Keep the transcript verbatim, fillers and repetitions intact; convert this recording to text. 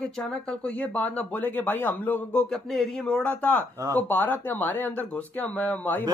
कि चाइना कल को ये बात ना बोले कि भाई हम लोगों के अपने एरिया में उड़ा था हाँ। तो भारत ने हमारे अंदर घुस के हमारी।